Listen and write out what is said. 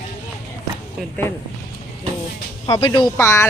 ตื่นเต้น ดูขอไปดูปลา